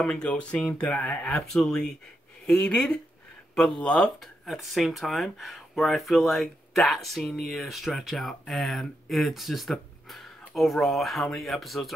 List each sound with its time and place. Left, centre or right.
0.0 s speech: centre
4.2 s speech: centre